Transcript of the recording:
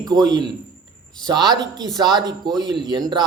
கோயில், சாதிக்கு சாதி கோயில்.